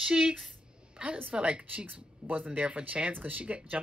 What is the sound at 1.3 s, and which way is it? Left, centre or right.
Speech, right.